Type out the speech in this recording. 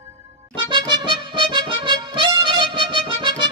(no speech)